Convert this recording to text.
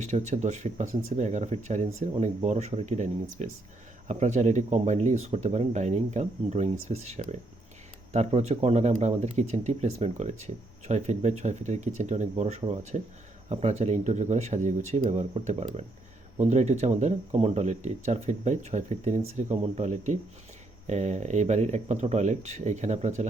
হচ্ছে 10 fit 5 inch by 11 fit 4 ইঞ্চির অনেক বড় সড় একটি ডাইনিং স্পেস। আপনারা চাইলে এটি কম্বাইনলি ইউজ করতে পারেন ডাইনিং কাম ড্রয়িং স্পেস হিসাবে। তারপর হচ্ছে কর্নারে আমরা আমাদের কিচেনটি প্লেসমেন্ট করেছি। 6 ফিট বাই 6 ফিটের কিচেনটি অনেক বড় সড়ো আছে। আপনারা চাইলে ইন্টেরিয়র করে সাজিয়ে গুছিয়ে ব্যবহার করতে পারবেন। বন্ধুরা, এটি হচ্ছে আমাদের কমন টয়লেটটি। 4 feet by 6 fit 3 ইঞ্চির কমন টয়লেটটি এই বাড়ির একমাত্র টয়লেট। এইখানে আপনারা চাইলে